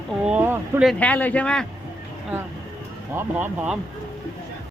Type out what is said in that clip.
โอ้ทุเรียนแท้เลยใช่ไหม หอมหอมหอม。